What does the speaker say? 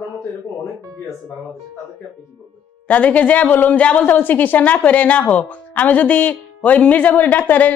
মতো এরকম অনেক রোগী আছে বাংলাদেশে, তাদেরকে আপনি কি বলবেন? তাদেরকে যা বলুন, যা বলতে বল চিকিৎসা না করে না হোক, আমি যদি ওই মির্জাপুরের ডাক্তারের।